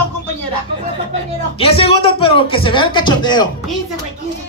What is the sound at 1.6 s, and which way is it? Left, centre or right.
Speech, left.